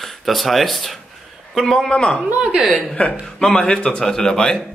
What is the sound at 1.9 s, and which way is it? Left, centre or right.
Speech, centre.